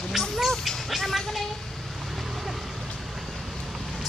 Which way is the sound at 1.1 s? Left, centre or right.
Centre.